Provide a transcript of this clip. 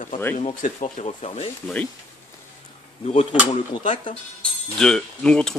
À partir du moment que cette porte est refermée, Oui. nous retrouvons le contact. Nous retrouvons.